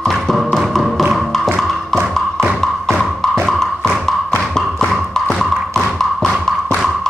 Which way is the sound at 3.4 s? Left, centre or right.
Centre.